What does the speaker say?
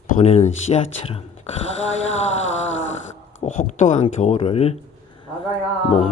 보내는 씨앗처럼 혹독한 겨울을.